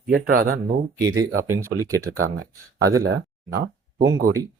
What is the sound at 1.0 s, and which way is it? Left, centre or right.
Speech, centre.